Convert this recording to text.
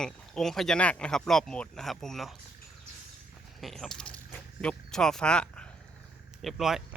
องค์พญานาคนะครับ รอบโบสถ์นะครับผมเนาะ นี่ครับ ยกช่อฟ้า เรียบร้อย